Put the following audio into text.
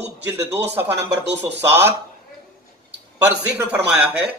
जिल्द 2 सफा नंबर 207 पर जिक्र फरमाया है।